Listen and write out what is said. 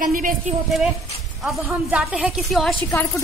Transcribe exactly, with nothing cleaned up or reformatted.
गंदी बेइज्जती होते हुए। अब हम जाते हैं किसी और शिकार को।